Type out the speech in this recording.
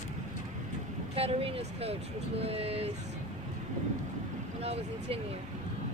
Katarina's coach, which was when I was in 10 year.